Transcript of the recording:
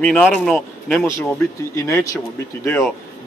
Mi naravno ne možemo biti i nećemo biti deo